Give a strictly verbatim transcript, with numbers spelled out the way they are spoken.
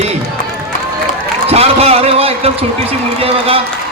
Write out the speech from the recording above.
चार धाव. अरे वा, एकदम छोटीशी मुलगी आहे बघा.